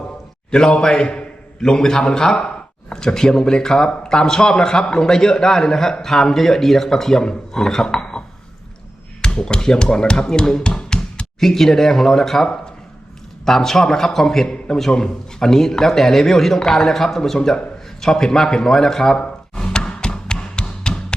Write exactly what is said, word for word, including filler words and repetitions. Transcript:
เดี๋ยวเราไป ลงไปทำกันครับกระเทียมลงไปเลยครับ ตามชอบนะครับ ลงได้เยอะได้เลยนะฮะทานเยอะๆดีนะครับกระเทียมนี่นะครับ โขลกกระเทียมก่อนนะครับนิดนึง พริกจินดาแดงของเรานะครับ ตามชอบนะครับความเผ็ดท่านผู้ชม อันนี้แล้วแต่เลเวลที่ต้องการเลยนะครับท่านผู้ชมจะชอบเผ็ดมากเผ็ดน้อยนะครับ